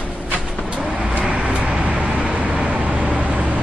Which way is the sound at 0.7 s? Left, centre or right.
Centre.